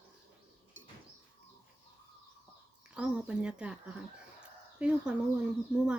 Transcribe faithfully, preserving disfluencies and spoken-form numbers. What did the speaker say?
อ๋อบรรยากาศนะคะ พี่ทุกคนเมื่อวันเมื่อวาน